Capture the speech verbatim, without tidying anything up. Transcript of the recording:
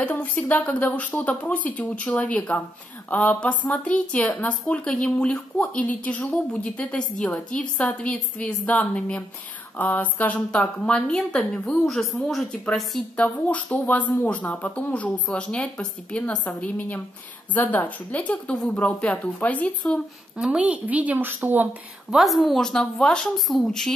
Поэтому всегда, когда вы что-то просите у человека, посмотрите, насколько ему легко или тяжело будет это сделать. И в соответствии с данными, скажем так, моментами вы уже сможете просить того, что возможно, а потом уже усложнять постепенно со временем задачу. Для тех, кто выбрал пятую позицию, мы видим, что, возможно, в вашем случае